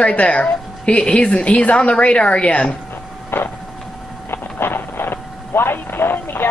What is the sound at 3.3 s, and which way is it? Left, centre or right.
Vehicle, left.